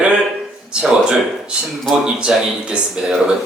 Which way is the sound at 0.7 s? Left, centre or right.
Centre.